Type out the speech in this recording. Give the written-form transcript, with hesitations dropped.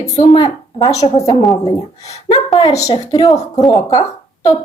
Від суми вашого замовлення. На перших трьох кроках, тобто